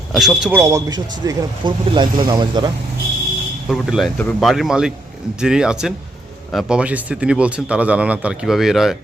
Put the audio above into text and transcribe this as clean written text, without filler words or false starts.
আর সবচেয়ে বড় অবাক বিষয় হচ্ছে যে এখানে 4 ফুটের লাইন তোলা নামাজ তারা 4 ফুটের লাইন। তবে বাড়ির মালিক যিনি আছেন প্রবাসী স্ত্রী, তিনি বলছেন তারা জানা না তারা কীভাবে এরা।